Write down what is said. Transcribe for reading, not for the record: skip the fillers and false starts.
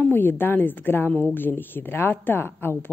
Imamo 11 grama ugljenih hidrata, a u